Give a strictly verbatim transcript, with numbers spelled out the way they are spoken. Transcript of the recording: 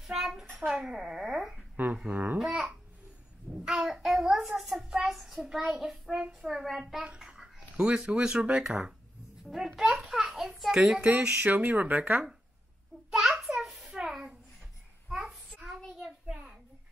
Friend for her. Mm-hmm. But I, it was a surprise to buy a friend for Rebecca. Who is who is Rebecca? Rebecca is just Can you can you show me Rebecca? That's a friend. That's having a friend.